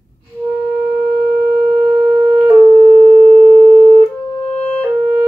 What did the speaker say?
(no speech)